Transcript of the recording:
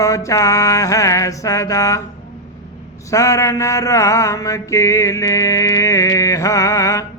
चाहै सदा, सरन राम की लेहा।